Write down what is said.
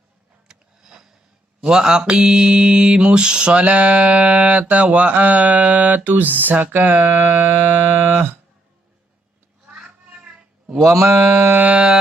ওয়া আকিমুস সালাতা ওয়া আতুজ যাকাহ ওয়া মা।